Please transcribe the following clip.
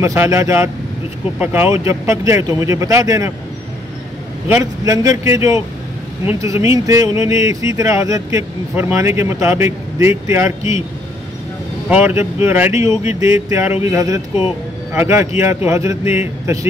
मसाला जात उसको पकाओ, जब पक जाए तो मुझे बता देना। गर्ज़ लंगर के जो मुंतज़मीन थे उन्होंने इसी तरह हज़रत के फरमाने के मुताबिक देग तैयार की और जब रेडी होगी, देग तैयार होगी, तो हज़रत को आगाह किया तो हज़रत ने तशरीफ़।